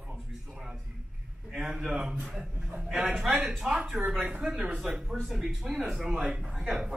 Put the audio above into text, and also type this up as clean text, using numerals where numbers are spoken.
Phones, we still went on TV. And I tried to talk to her, but I couldn't. There was like a person between us. I'm like, I gotta